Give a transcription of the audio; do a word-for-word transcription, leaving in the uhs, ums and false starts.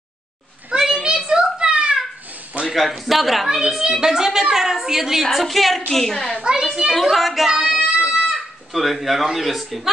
Boli mnie dupa! Monika, jaki chcesz? Dobra, Ja mam niebieski. Będziemy teraz jedli cukierki. Uwaga! Który? Ja mam niebieski.